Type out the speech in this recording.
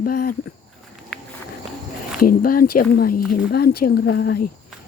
บ้าน เห็นบ้านเชียงใหม่ เห็นบ้านเชียงราย